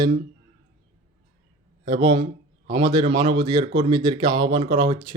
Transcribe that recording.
এবং আমাদের মানবাধিকার কর্মীদেরকে আহ্বান করা হচ্ছে।